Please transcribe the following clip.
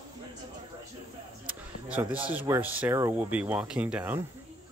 So this is where Sarah will be walking down.